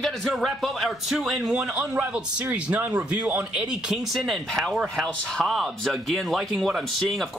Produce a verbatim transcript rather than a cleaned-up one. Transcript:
That is going to wrap up our two in one Unrivaled Series nine review on Eddie Kingston and Powerhouse Hobbs. Again, liking what I'm seeing. Of course,